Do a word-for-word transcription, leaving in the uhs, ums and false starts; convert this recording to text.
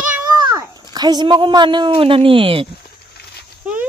खाइजिमाखौ मानो नानि?